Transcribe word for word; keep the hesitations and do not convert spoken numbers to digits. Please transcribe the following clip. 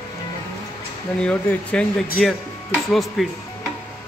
Then you have to change the gear to slow speed.